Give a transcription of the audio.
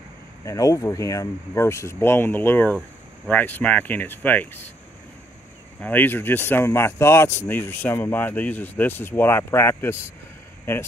and over him versus blowing the lure right smack in his face. Now these are just some of my thoughts, and these are some of my, this is what I practice, and it